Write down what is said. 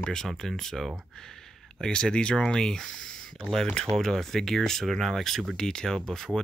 or something. So like I said, these are only $11, $12 figures, so they're not like super detailed, but for what